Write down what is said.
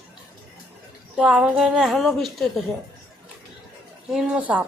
তো আমাদের এখানে এখনও বৃষ্টি হইতেছে, নিম্নচাপ।